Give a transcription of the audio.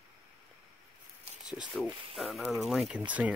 It's just another Lincoln cent.